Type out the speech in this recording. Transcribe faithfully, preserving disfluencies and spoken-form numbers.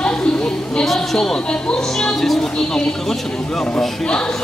Вот сначала здесь вот одна покороче, другая пошире.